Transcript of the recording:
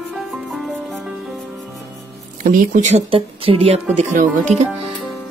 अब ये कुछ हद तक 3D आपको दिख रहा होगा, ठीक है।